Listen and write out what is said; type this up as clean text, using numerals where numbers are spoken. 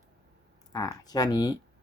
แค่นี้